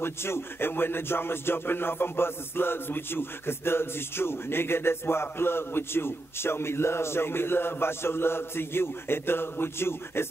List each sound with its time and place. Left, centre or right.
0.0 s speech: left